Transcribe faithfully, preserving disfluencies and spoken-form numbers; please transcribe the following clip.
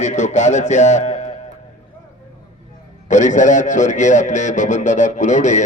तो कालच या परिसरात स्वर्गीय आपले बबनदादा कुलवडे.